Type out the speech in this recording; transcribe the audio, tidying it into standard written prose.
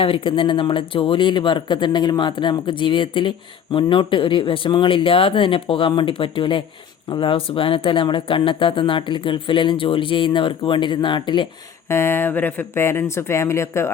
എല്ലാവർക്കും തന്നെ നമ്മളെ ജോലിയിൽ ബർക്കത്തുണ്ടെങ്കിൽ മാത്രമേ നമുക്ക് ജീവിതത്തിൽ മുന്നോട്ട് ഒരു വിഷമങ്ങളില്ലാതെ തന്നെ പോകാൻ വേണ്ടി പറ്റൂലേ. അള്ളാഹു സുബ്ഹാനഹു വ തആല നമ്മുടെ കണ്ണെത്താത്ത നാട്ടിൽ ഗൾഫിലെല്ലാം ജോലി ചെയ്യുന്നവർക്ക് വേണ്ടിയിട്ട് നാട്ടിൽ അവരെ പേരൻസും ഫാമിലിയൊക്കെ.